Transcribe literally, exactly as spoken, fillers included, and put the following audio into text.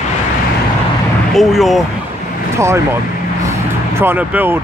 all your time on trying to build.